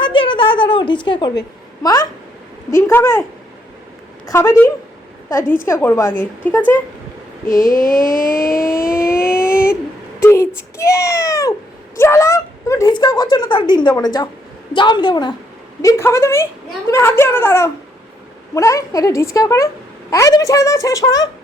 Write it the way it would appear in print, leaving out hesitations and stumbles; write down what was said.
হাত দিয়ে না, দাঁড়া দাঁড়াও, ঢিচকা করবে। মা ডিম খাবে? খাবে ডিম? তাই ঢিচকা করবো আগে, ঠিক আছে? এ ঢিচকে কি হলো? তুমি ঢিচকা করছো না, তাহলে ডিম দেবো না, যাও যাও, আমি দেবো না। ডিম খাবে তুমি? তুমি হাত দিও না, দাঁড়াও। মনে হয় এটা ঢিচকা করে। এই তুমি ছেড়ে দাও, ছেড়ে সরো।